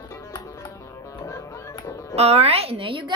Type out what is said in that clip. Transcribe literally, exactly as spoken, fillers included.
All right, and there you go.